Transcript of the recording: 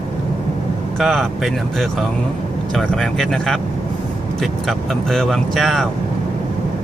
ก็เป็นอำเภอของจังหวัดกำแพงเพชรนะครับ ติดกับอำเภอวังเจ้า